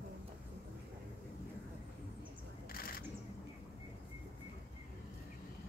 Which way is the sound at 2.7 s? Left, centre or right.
Left.